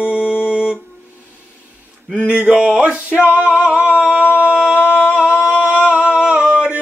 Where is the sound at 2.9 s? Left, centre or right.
Right.